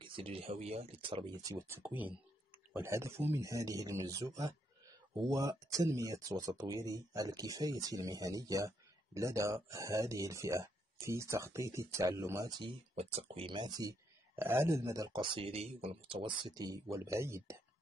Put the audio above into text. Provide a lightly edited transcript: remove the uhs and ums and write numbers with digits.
الجهوية للتربية والتكوين. والهدف من هذه المجزوءة هو تنمية وتطوير الكفاية المهنية لدى هذه الفئة في تخطيط التعلمات والتقويمات على المدى القصير والمتوسط والبعيد.